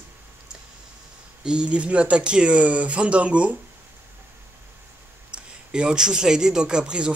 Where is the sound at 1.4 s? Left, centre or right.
Centre.